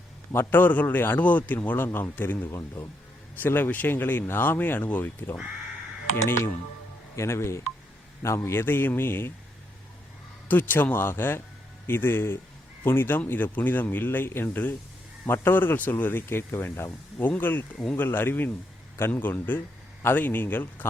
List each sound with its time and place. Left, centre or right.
0.3 s a man's voice: left
2.5 s speech: left
3.4 s a man's voice: left
6.1 s a man's voice: left
10.5 s a man's voice: left